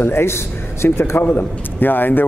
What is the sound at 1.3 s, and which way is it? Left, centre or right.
Speech, left.